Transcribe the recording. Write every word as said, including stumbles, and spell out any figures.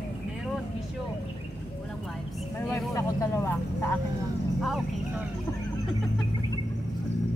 Meron, tissue. Walang wipes. May wipes ako dalawa. Sa akin lang. Ah, okay. Sorry.